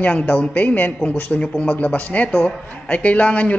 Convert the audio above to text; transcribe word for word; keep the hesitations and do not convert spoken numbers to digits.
Down payment, kung gusto nyo pong maglabas nito, ay kailangan nyo